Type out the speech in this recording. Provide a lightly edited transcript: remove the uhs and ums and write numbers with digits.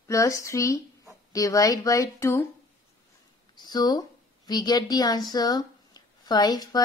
plus 3 divided by 2. So we get the answer 5 pi.